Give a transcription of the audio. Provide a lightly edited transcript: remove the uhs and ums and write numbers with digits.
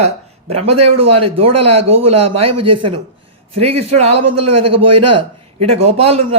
బ్రహ్మదేవుడు వారి దూడల గోవుల మాయము చేసెను. శ్రీకృష్ణుడు ఆలమందలు వెతకబోయినా ఇట గోపాలను.